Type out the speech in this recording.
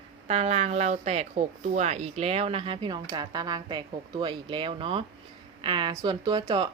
ตารางเราแตก 6 ตัวอีกแล้วนะคะ พี่น้องจ๋าตารางแตก 6 ตัวอีกแล้วเนาะ ส่วนตัวเจาะ